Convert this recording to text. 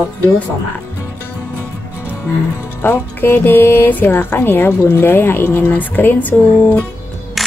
Abdul Somad. Nah, oke deh, silakan ya Bunda yang ingin men-screenshot.